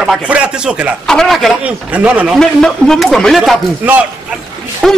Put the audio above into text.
Fodé a tɛ se o kɛ la. A fana b'a kɛ la. Non, non, non. Mais mɔgɔ ma, i ta kun. Non.